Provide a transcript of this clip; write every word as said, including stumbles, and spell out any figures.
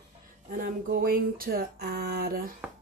And I'm going to add.